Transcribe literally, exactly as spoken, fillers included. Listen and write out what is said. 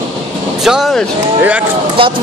Wziąłeś? Jak